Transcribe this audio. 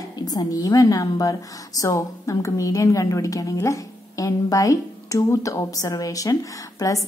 It's an even number. So നമുക്ക് median കണ്ടുപിടിക്കുകയാണെങ്കിൽ n by twoth observation plus.